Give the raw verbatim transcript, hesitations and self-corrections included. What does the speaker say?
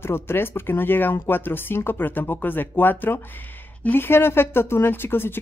tres, porque no llega a un cuatro cinco, pero tampoco es de cuatro. Ligero efecto túnel, chicos y chicas.